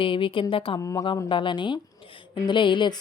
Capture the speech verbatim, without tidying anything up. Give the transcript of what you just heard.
Gravy కింద కమ్మగా ఉండాలని ఇందులో వేయలేదు.